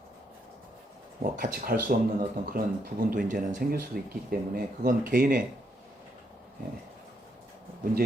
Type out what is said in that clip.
뭐 같이 갈 수 없는 어떤 그런 부분도 이제는 생길 수도 있기 때문에 그건 개인의 문제.